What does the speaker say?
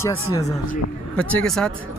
86,000 जी। बच्चे के साथ?